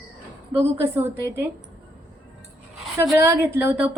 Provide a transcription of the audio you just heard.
बघू कसं होतंय ते. सगळं घेतलं होतं.